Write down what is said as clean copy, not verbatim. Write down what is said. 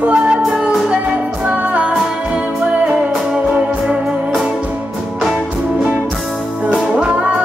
Why do they fly away? And why